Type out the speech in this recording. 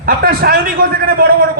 আপনার সায়নী ঘোষ এখানে বড় বড়।